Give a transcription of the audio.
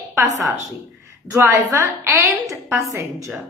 pasaze. Driver and passenger.